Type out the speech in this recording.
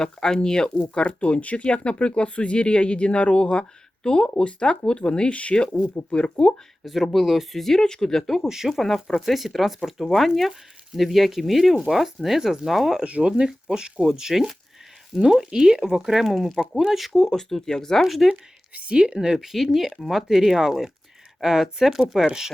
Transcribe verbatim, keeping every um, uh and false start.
А не у картончик, як, наприклад, сузір'я єдинорога, то ось так от вони ще у пупирку зробили ось цю зірочку для того, щоб вона в процесі транспортування ні в якій мірі у вас не зазнала жодних пошкоджень. Ну і в окремому пакуночку, ось тут, як завжди, всі необхідні матеріали. Це по-перше.